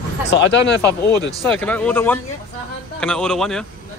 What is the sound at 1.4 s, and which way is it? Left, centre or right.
Speech, centre.